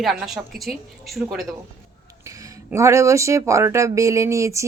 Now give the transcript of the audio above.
রান্না সব কিছুই শুরু করে দেবো। ঘরে বসে পরোটা বেলে নিয়েছি।